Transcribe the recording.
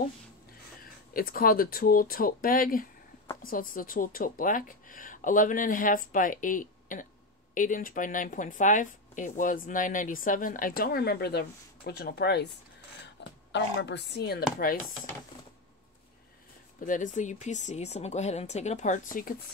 It's called the Tulle Tote Bag. So it's the Tulle Tote Black. 11.5 by 8 and 8 inch by 9.5. It was $9.97. I don't remember the original price. I don't remember seeing the price. But that is the UPC. So I'm going to go ahead and take it apart so you could